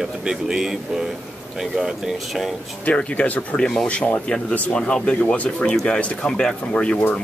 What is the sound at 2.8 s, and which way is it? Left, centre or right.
Speech, left.